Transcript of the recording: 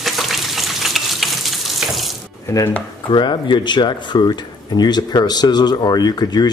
And then grab your jackfruit and use a pair of scissors, or you could use